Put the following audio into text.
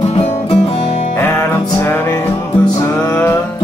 And I'm turning berserk.